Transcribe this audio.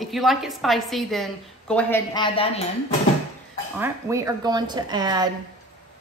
If you like it spicy, then go ahead and add that in. All right, we are going to add